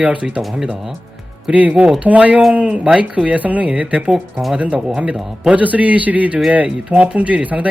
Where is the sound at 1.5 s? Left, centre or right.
Right.